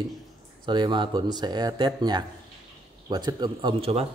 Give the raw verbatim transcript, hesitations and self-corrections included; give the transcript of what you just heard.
Sau đây mà Tuấn sẽ test nhạc và chất âm âm cho bác.